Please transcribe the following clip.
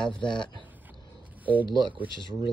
Have that old look, which is really